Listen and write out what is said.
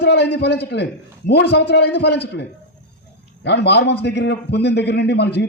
సంవత్సరాలు అయింది ఫలించట్లేదు, 3 సంవత్సరాలు అయింది ఫలించట్లేదు. కానీ మారు మనసు దగ్గర పొందిన దగ్గర నుండి మన జీవితం.